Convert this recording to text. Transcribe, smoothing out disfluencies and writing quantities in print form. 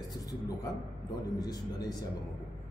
Structures locales, dont le musée soudanais ici à Bamako.